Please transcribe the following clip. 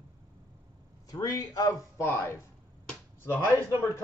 3 of 5. So the highest numbered